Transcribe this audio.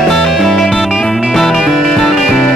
(no speech)